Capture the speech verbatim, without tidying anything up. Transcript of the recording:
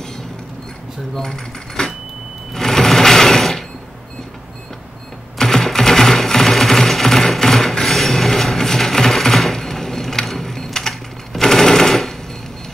成功。